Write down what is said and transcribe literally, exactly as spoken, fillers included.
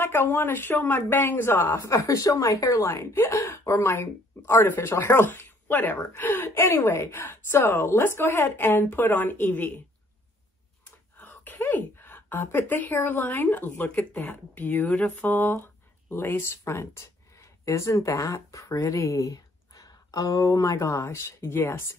Like I want to show my bangs off or show my hairline or my artificial hairline, whatever. Anyway, so let's go ahead and put on Evie. Okay, up at the hairline, look at that beautiful lace front. Isn't that pretty? Oh my gosh, yes.